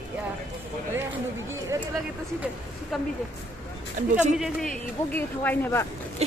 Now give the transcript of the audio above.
ꯍꯣꯔꯦꯟ ꯍꯅꯨꯕꯤꯒꯤ ꯂꯒꯦ ꯂꯒꯦ ꯇꯣ ꯁꯤꯁꯦ, ꯁꯤ ꯀꯝꯕꯤꯁꯦ꯫ ꯁꯤ ꯀꯝꯕꯤꯁꯦ ꯁꯤ ꯏꯕꯣꯛꯀꯤ ꯊꯋꯥꯏꯅꯦꯕ꯫